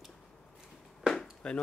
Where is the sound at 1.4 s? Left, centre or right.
Centre.